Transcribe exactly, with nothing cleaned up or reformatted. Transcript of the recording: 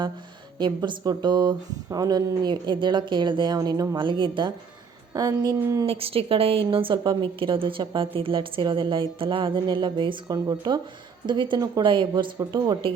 ಎಬ್ಬರಿಸ್ಬಿಟ್ಟು ಅವನನ್ನು ಎದ್ದೇಳೋಕೆ ಹೇಳಿದೆ, ಅವನಿನ್ನೂ ಮಲಗಿದ್ದ. ನಿನ್ನ ನೆಕ್ಸ್ಟ್ ಈ ಕಡೆ ಇನ್ನೊಂದು ಸ್ವಲ್ಪ ಮಿಕ್ಕಿರೋದು ಚಪಾತಿ ಲಟ್ಸಿರೋದೆಲ್ಲ ಇತ್ತಲ್ಲ, ಅದನ್ನೆಲ್ಲ ಬೇಯಿಸ್ಕೊಂಡ್ಬಿಟ್ಟು ದುವಿತನೂ ಕೂಡ ಎಬ್ಬರಿಸ್ಬಿಟ್ಟು ಒಟ್ಟಿಗೆ.